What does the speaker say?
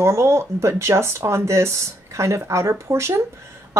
Normal, but just on this kind of outer portion.